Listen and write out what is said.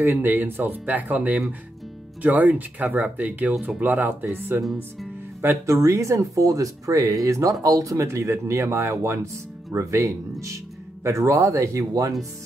Turn their insults back on them. Don't cover up their guilt or blot out their sins. But the reason for this prayer is not ultimately that Nehemiah wants revenge, but rather he wants